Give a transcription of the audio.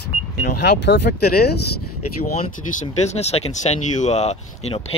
You know how perfect it is. If you wanted to do some business, I can send you, you know,